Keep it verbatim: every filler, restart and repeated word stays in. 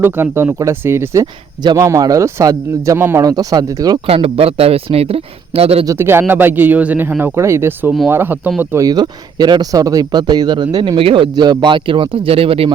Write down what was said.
ಕಂತನ್ನು ಕೂಡ ಸೇರಿಸಿ ಜಮಾ ಮಾಡಲು ಸಾಧ್ಯ ಜಮಾ ಮಾಡುವಂಥ ಸಾಧ್ಯತೆಗಳು ಕಂಡು ಬರ್ತವೆ ಸ್ನೇಹಿತರೆ. ಅದರ ಜೊತೆಗೆ ಅನ್ನಭಾಗ್ಯ ಯೋಜನೆ ಹಣವು ಕೂಡ ಇದೇ ಸೋಮವಾರ ಹತ್ತೊಂಬತ್ತು ಐದು ಎರಡು ಸಾವಿರದ ಇಪ್ಪತ್ತೈದರಂದೇ ನಿಮಗೆ ಜ ಬಾಕಿ ಇರುವಂಥ ಜನವರಿ.